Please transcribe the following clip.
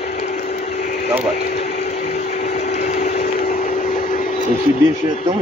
Então vai. Esse bicho é tão